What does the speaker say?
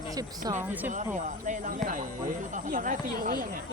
12-16 นี่อยากได้ตีโอ้ยยังไง